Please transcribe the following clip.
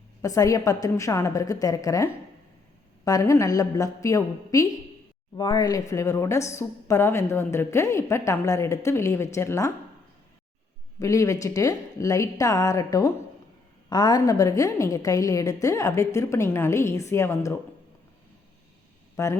இப்போ சரியாக 10 நிமிஷம் ஆன பிறகு திறக்கிறேன். பாருங்கள், நல்லா ப்ளஃபியாக உப்பி வாழை ஃப்ளேவரோட சூப்பராக வெந்து வந்திருக்கு. இப்போ டம்ளர் எடுத்து வெளியே வச்சிடலாம். வெளியே வச்சுட்டு லைட்டாக ஆறட்டும். ஆறின பிறகு நீங்கள் கையில் எடுத்து அப்படியே திருப்பினீங்கனாலே ஈஸியாக வந்துடும். பாருங்கள்.